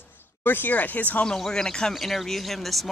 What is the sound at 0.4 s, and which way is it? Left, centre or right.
Speech, left.